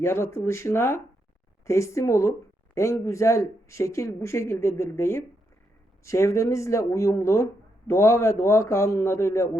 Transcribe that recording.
Yaratılışına teslim olup en güzel şekil bu şekildedir deyip çevremizle uyumlu, doğa ve doğa kanunlarıyla.